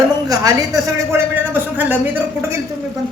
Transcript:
मग आली तर सगळे गोळ्या मिळ्यानं बसून खाल्लं. मी तर कुठं गेलो तुम्ही पण.